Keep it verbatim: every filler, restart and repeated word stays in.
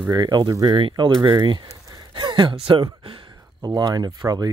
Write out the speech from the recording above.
Elderberry, elderberry, elderberry. So a line of probably